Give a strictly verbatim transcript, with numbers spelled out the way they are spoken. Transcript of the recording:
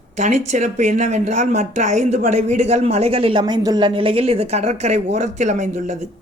தனிச்சிறப்பு என்னவென்றால் மற்ற ஐந்து படை வீடுகள் மலைகளில் அமைந்துள்ள நிலையில் இது கடற்கரை ஓரத்தில் அமைந்துள்ளது.